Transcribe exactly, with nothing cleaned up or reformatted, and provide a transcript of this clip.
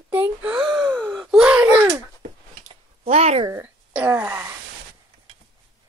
Thing. Ladder! Ladder. Ugh.